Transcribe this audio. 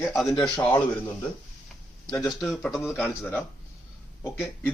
അതിന്റെ ഷാള് വരുന്നുണ്ട്. ഞാൻ ജസ്റ്റ് പെട്ടെന്ന് കാണിച്ചു തരാം. ഓക്കെ.